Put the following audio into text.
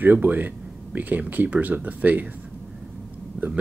Ojibwe became keepers of the faith. The